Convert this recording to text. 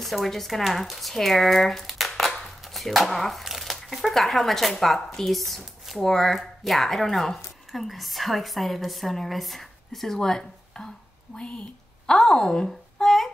So we're just gonna tear two off. I forgot how much I bought these for. Yeah, I don't know. I'm so excited but so nervous. This is what, oh, wait. Oh, my